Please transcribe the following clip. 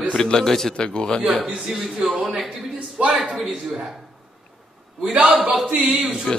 Предлагать это Гауранге. You are busy with your own activities. What activities you have? Without bhakti, you should